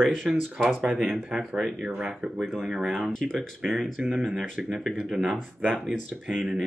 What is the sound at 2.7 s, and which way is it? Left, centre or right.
Speech, centre.